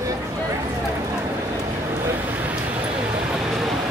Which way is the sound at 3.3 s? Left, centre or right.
Centre.